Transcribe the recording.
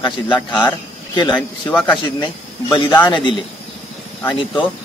काशीदला ठार केलं आणि शिवा काशीदने बलिदान दिले आणि तो.